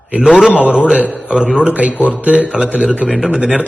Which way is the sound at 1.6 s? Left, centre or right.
Right.